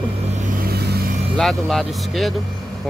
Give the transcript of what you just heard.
Lá do lado esquerdo.